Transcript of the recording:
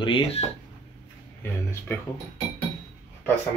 Gris. Miren, espejo. Pasa.